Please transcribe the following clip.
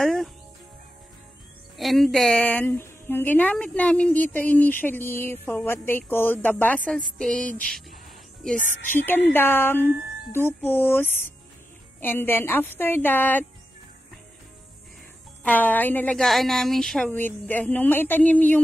And then, yung ginamit namin dito initially for what they call the basal stage is chicken dung, dupus, and then after that, inalagaan namin siya with, nung maitanim yung